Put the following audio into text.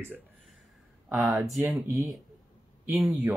It. 建议引用。